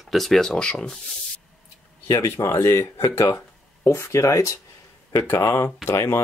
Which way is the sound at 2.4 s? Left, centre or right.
Left.